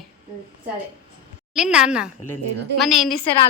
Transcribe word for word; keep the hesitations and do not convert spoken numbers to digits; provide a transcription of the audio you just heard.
సరే. వెళ్ళిందా అన్న? వెళ్ళింది. మన ఏం తీస్తారా?